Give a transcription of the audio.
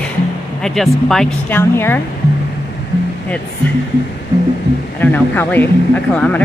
I just biked down here. It's, I don't know, probably a kilometer.